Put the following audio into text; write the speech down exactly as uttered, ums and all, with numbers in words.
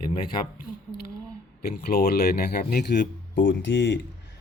ห็นไหมครับ โอ้โห เป็นโคลนเลยนะครับ นี่คือปูนที่